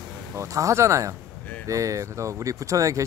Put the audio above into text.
다 하잖아요. 네, 그래서 우리 부천에 계신.